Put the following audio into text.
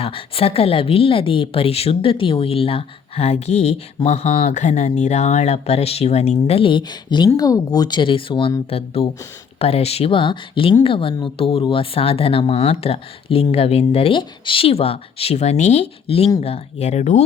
ಸಕಲವಿಲ್ಲದೆ ಪರಿಶುದ್ಧತೆಯೂ ಇಲ್ಲ. ಹಾಗೆಯೇ ಮಹಾಘನ ನಿರಾಳ ಪರಶಿವನಿಂದಲೇ ಲಿಂಗವು ಗೋಚರಿಸುವಂಥದ್ದು. ಪರಶಿವ ಲಿಂಗವನ್ನು ತೋರುವ ಸಾಧನ ಮಾತ್ರ. ಲಿಂಗವೆಂದರೆ ಶಿವ, ಶಿವನೇ ಲಿಂಗ, ಎರಡೂ.